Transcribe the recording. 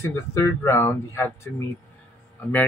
In the third round, he had to meet